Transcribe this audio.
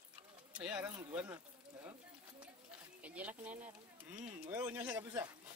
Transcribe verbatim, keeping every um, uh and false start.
Ya, orang gimana? Kejilak nenek. Hmm, wewe onyesha kabisa.